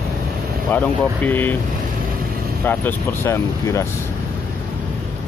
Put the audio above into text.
Warung kopi 100% Giras.